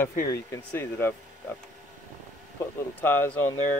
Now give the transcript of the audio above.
Up here you can see that I've put little ties on there.